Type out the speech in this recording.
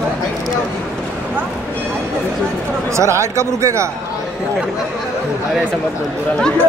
Sir heart कब रुकेगा? अरे ऐसा मत बोल, बुरा लगेगा।